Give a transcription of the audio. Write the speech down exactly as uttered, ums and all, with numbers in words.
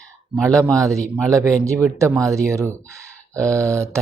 மழை மாதிரி, மழை பெஞ்சு விட்ட மாதிரி ஒரு.